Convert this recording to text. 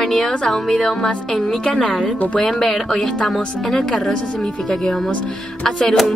Bienvenidos a un video más en mi canal. Como pueden ver, hoy estamos en el carro. Eso significa que vamos a hacer un